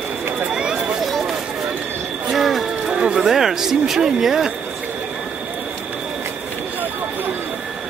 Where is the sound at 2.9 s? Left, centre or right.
Centre.